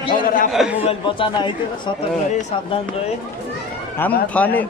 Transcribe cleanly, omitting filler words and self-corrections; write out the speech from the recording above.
अगर आपका मोबाइल बचाना है तो सतर्क रहे, सावधान रहे। हम फने।